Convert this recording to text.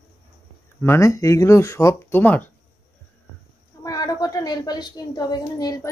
মানে এইগুলো সব তোমার? আমার আরো কটা নেল পালিশ কিনতে হবে, এখানে নেল।